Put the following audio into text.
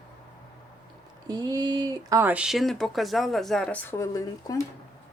І, ще не показала, зараз хвилинку.